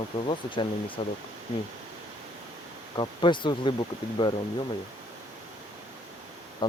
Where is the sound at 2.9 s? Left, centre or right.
Centre.